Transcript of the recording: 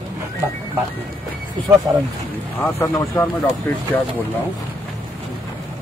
बात विश्वास सारंग। हाँ सर नमस्कार, मैं डॉक्टर इश्तियाक बोल रहा हूँ।